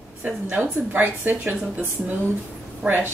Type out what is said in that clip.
It says notes of bright citrus with a smooth, fresh